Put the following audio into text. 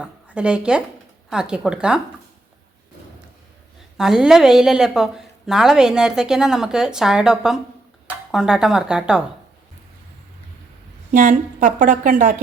അതിലേക്ക് ആക്കി കൊടുക്കാം. നല്ല വെയിലല്ലേ ഇപ്പോൾ. നാളെ വൈകുന്നേരത്തേക്ക് തന്നെ നമുക്ക് ചായയുടെ ഒപ്പം കൊണ്ടാട്ടം വറുക്കാം കേട്ടോ. ഞാൻ പപ്പടമൊക്കെ ഉണ്ടാക്കി.